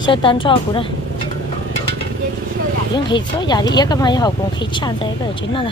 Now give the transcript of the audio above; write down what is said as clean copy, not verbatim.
Sẽ tan cho của nó. Nhưng khi số nhà đi cái mà họ cũng khi chan tay cái chuyện nó.